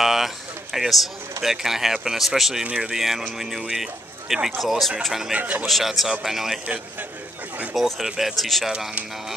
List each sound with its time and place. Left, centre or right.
0.0 s speech: centre
2.6 s speech: centre
5.4 s a man's voice: right
5.7 s speech: centre
7.7 s speech: centre